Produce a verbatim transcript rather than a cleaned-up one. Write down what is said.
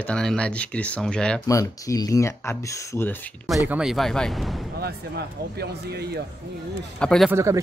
Tá na, na descrição já é. Mano, que linha absurda, filho. Calma aí, calma aí, vai, vai. Olha lá, Semar, olha o peãozinho aí, ó. Um luxo. Aprender a fazer o cabresto.